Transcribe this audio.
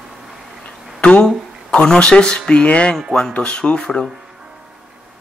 Tú conoces bien cuánto sufro.